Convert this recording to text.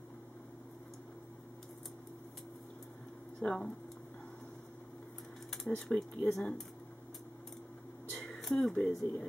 So this week isn't too busy, I